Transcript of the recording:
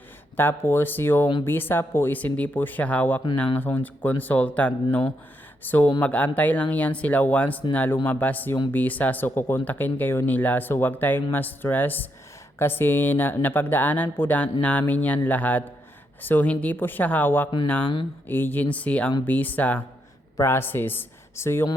Tapos yung visa po is hindi po siya hawak ng consultant, no. So mag-antay lang yan sila once na lumabas yung visa. So kukontakin kayo nila. So wag tayong ma-stress kasi napagdaanan po namin yan lahat. So hindi po siya hawak ng agency ang visa process. So yung